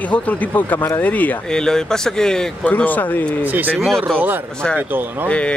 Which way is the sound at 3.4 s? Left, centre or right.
Right.